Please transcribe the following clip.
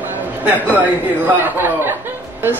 Like you need a lot of oil.